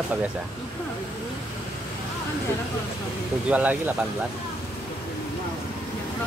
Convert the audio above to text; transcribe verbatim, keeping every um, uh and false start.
Apa biasa? Lupa, Ibu. Kan jarang kalau suami. Tujuan lagi delapan belas.